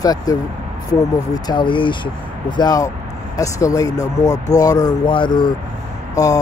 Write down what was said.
Effective form of retaliation without escalating a more broader and wider.